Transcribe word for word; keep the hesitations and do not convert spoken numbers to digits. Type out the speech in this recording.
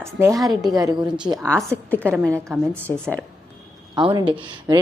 స్నేహారెడ్డి గారి గురించి ఆసక్తికరమైన కమెంట్స్ చేశారు. అవునండి.